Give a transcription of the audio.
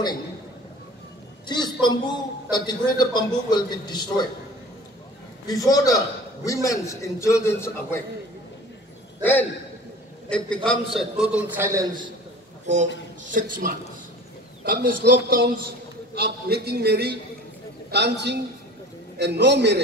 Morning, this bamboo, the decorated bamboo will be destroyed before the women's and children's awake. Then it becomes a total silence for 6 months. That means lockdowns of making merry, dancing, and no marriage.